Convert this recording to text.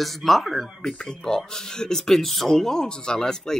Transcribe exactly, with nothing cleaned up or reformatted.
This is modern Big Paintball. It's been so long since I last played.